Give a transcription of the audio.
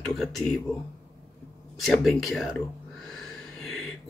Cattivo, sia ben chiaro.